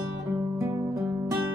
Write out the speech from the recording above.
(no speech)